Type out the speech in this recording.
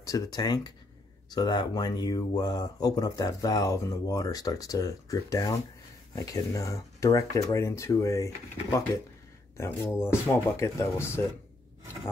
To the tank so that when you open up that valve and the water starts to drip down, I can direct it right into a bucket that will, a small bucket that will sit.